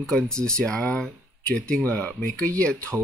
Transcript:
耿紫霞决定了每个月投。